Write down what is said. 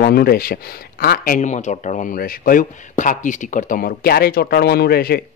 રહેશે. આ એન્ડમાં ચોંટાડવાનું રહેશે. કયું? ખાકી સ્ટીકર તમારું ક્યારે ચોંટાડવાનું રહેશે?